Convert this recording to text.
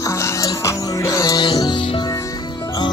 I overdose.